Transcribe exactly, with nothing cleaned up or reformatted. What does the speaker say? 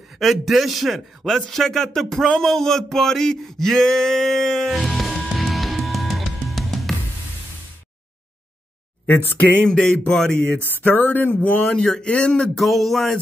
Edition. Let's check out the promo look, buddy. Yeah. It's game day, buddy. It's third and one. You're in the goal line.